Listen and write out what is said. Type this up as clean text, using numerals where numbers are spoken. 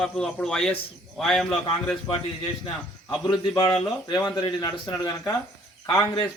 అప్పుడు YS వాయంలో Congress party చేసిన అభివృద్ధి బాటలో రేవంత్ రెడ్డి నడుస్తున్నాడు కనుక కాంగ్రెస్.